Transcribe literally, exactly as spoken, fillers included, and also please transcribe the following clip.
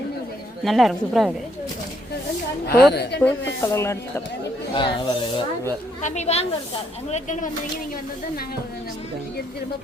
நல்லா இருக்கும், சூப்பராக இருக்கு. பர்பிள் கலரில் எடுத்த. தம்பி வாங்க, எங்களுக்கு வந்தீங்க. நீங்க வந்தது நாங்கள் திரும்ப.